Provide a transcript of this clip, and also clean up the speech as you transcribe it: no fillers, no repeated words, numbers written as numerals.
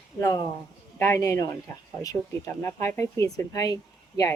รอได้แน่นอนค่ะ ขอให้โชคดีตามหน้าไพ่ไพ่ควีนส่วนไพ่ใหญ่